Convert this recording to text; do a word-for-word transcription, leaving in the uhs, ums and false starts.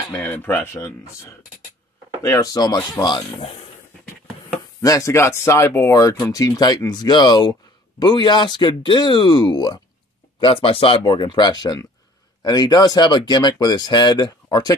Batman impressions. They are so much fun. Next, we got Cyborg from Teen Titans Go. Booyah-skadoo! That's my Cyborg impression. And he does have a gimmick with his head. Artic-